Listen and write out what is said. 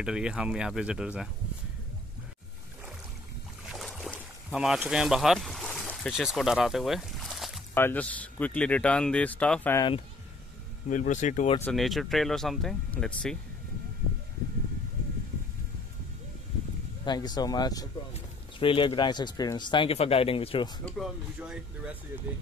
ये हम यहाँ विजिटर्स हैं। हम आ चुके हैं बाहर फिशेस को डराते हुए। I'll just quickly return this stuff and we'll proceed towards the nature trail or something. Let's see. Thank you so much. No problem. It's really a nice experience. Thank you for guiding me through. No problem. Enjoy the rest of your day.